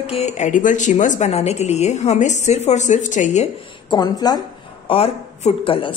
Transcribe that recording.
के edible shimmers बनाने के लिए हमें सिर्फ और सिर्फ चाहिए कॉर्नफ्लावर और फूड कलर्स।